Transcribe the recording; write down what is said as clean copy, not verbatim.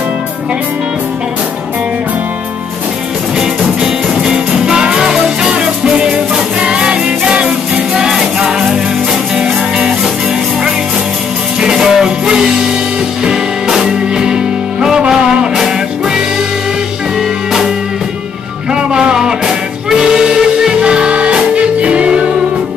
Mama's got a pretty, but daddy never sleeps at night. Ready? She goes, squeeze me, come on and squeeze me, come on and squeeze me like you do.